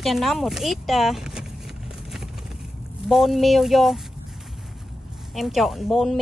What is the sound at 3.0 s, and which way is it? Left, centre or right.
Speech, centre.